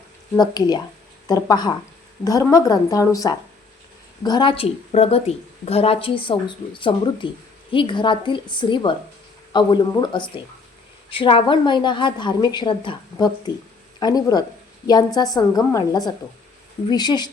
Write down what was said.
नक्की लिहा. तर पहा, धर्मग्रंथानुसार घराची प्रगती, घराची समृद्धी ही घरातील स्त्रीवर अवलंबून असते. श्रावण महिना हा धार्मिक श्रद्धा, भक्ती आणि व्रत यांचा संगम मानला जातो. विशेष.